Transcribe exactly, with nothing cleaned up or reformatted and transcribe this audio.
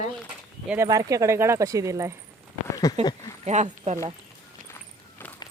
या त्या बारक्याकडे गडा कशी दिलाय ह्या असताला.